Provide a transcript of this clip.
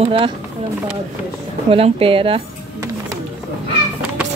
Mura. Walang budget. Walang pera.